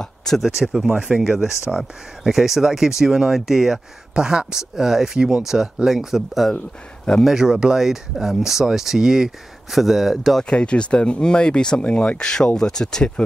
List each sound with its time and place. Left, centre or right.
0.0 s a sound: centre
0.4 s speech: centre
0.9 s speech: right
1.2 s speech: centre
4.1 s speech: centre
10.4 s speech: centre